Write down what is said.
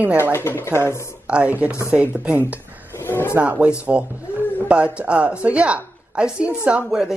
Mainly I like it because I get to save the paint. It's not wasteful. But so yeah, I've seen some where they